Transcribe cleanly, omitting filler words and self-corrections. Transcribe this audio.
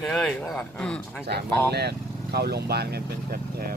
เลยแล้วก็ให้ 3 วันแรกเข้าโรงพยาบาลกันเป็นแถบ